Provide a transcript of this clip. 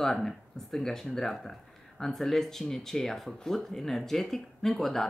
Toarne, în stânga și în dreapta. A înțeles cine ce i-a făcut, energetic, încă o dată.